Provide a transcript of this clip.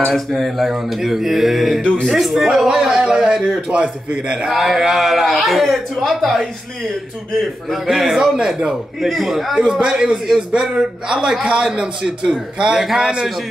I still ain't like on the Duke. Yeah. Duke. It's still why y'all act like I had to hear it twice to figure that out? I had to. I thought he slid too different. He was on that though. It was better. It was better. I like Kai and them shit too. Kai and them shit.